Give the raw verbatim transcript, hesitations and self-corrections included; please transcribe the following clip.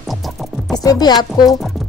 इसमें भी आपको।